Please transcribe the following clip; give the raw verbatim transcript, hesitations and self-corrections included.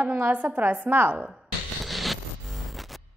Na nossa próxima aula.